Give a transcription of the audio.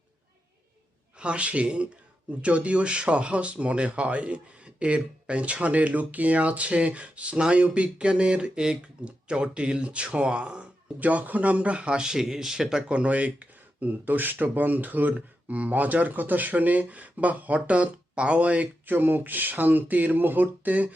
হাসি যদিও সহজ মনে হয়, এর পেছনে লুকিয়ে আছে স্নায়ুবিজ্ঞানের এক জটিল ছোঁয়া। যখন আমরা হাসি, সেটা কোনো এক দুষ্ট বন্ধুর মজার কথা শুনে বা হঠাৎ পাওয়া এক চমক শান্তির মুহূর্তে।